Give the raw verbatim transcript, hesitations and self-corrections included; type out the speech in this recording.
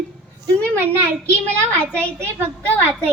तुम्ही म्हणणार की मला वाचायचे, फक्त वाचायचे.